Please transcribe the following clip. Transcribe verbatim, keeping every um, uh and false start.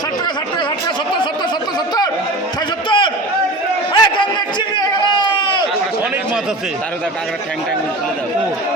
ষাট টাকা, ষাট টাকা, ষাট টাকা, সত্তর, সত্তর, সত্তর, সত্তর, ষাট, সত্তর। এই গঙ্গার চিংড়ি হয়ে গেল। অনেক মাছ আছে। তারদা কাঁকড়া ঠ্যাং ঠ্যাং তুলে দাও।